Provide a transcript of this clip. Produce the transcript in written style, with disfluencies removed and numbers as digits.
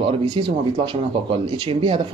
RBCs وما بيطلعش منها طاقة. ال HMP هدفها.